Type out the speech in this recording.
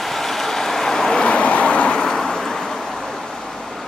(no speech)